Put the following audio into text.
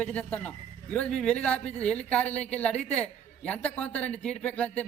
బెదిరిస్తున్నాం. ఈరోజు మేము వెలుగు ఆఫీసు వెలుగు కార్యాలయంకి వెళ్ళి అడిగితే ఎంత కొంతారండి జీడిపిక్కలు అంటే.